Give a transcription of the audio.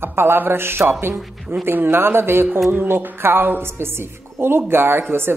A palavra shopping não tem nada a ver com um local específico. O lugar que você